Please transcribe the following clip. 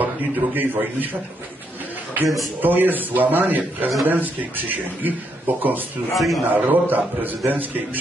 II wojny światowej. Więc to jest złamanie prezydenckiej przysięgi, bo konstytucyjna rota prezydenckiej